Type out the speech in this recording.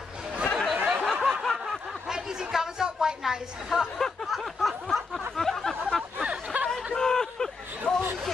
At least it comes out quite nice. Okay.